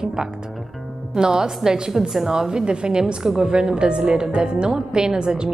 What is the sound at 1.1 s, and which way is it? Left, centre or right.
A woman's voice, centre.